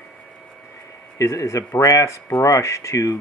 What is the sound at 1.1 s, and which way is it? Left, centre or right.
Speech, left.